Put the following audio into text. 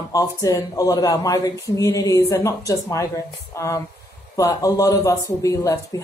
Often a lot of our migrant communities, and not just migrants, but a lot of us will be left behind.